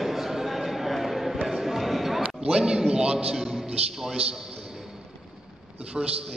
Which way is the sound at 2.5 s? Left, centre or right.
Right.